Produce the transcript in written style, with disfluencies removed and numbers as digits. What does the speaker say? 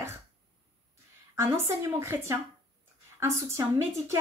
Un enseignement chrétien, un soutien médical.